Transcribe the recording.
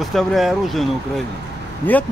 Поставляя оружие на Украину. Нет?